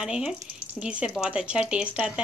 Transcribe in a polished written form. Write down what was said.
रहे हैं। घी से बहुत अच्छा टेस्ट आता है।